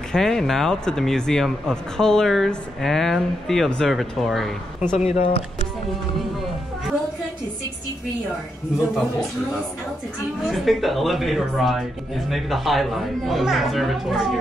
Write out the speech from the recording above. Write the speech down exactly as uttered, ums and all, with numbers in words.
Okay, now to the Museum of Colors and the Observatory. 감사합니다. Welcome to sixty-three yard, the world's highest altitude. I think the elevator ride is maybe the highlight of the observatory here.